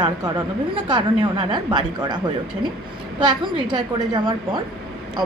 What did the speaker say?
দাঁড় করানো, বিভিন্ন কারণে ওনার আর বাড়ি করা হয়ে ওঠেনি। তো এখন রিটায়ার করে যাওয়ার পর।